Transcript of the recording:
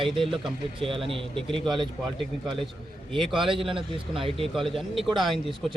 5 ఏళ్ళలో కంప్లీట్ చేయాలని degree college, polytechnic college, ఏ కాలేజీలైనా తీసుకున్న IT college అన్నీ కూడా ఆయన తీసుకొచ్చారు.